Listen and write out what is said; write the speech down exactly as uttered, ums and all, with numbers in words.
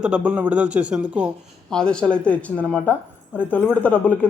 డబ్బులను విడుదల చేసేందుకు ఆదేశాలు అయితే ఇచ్చిందనమాట. మరి తొలి విడత డబ్బుల కింద.